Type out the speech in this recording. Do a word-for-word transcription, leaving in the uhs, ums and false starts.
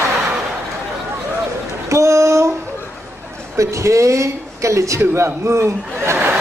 ပေါ်ပထေကလချူအမူ။